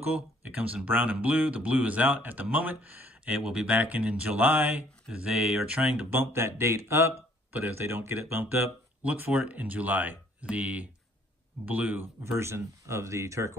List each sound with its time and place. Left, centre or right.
0.0 s speech: right
5.1 s speech: centre
6.0 s speech: right
12.0 s speech: right